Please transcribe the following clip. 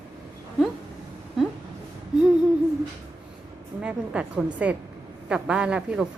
แม่เพิ่งตัดขนเสร็จกลับบ้านแล้วพี่โล